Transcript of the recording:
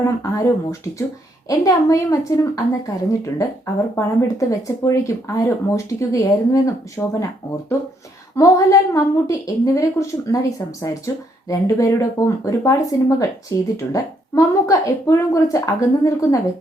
പണം ആരോ മോഷ്ടിച്ചു. എന്റെ അമ്മയും അച്ഛനും അന്ന് കരഞ്ഞിട്ടുണ്ട്. അവർ പണമെടുത്ത് വെച്ചപ്പോഴേക്കും ആരോ മോഷ്ടിക്കുകയായിരുന്നുവെന്നും ശോഭന ഓർത്തു. മോഹൻലാൽ, മമ്മൂട്ടി എന്നിവരെക്കുറിച്ചും നടി സംസാരിച്ചു. രണ്ടുപേരോടൊപ്പവും ഒരുപാട് സിനിമകൾ ചെയ്തിട്ടുണ്ട്. മമ്മൂക്ക എപ്പോഴും കുറച്ച് അകന്നു നിൽക്കുന്ന